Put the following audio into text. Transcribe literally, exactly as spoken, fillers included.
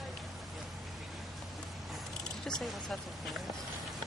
Did you just say what's that fingers?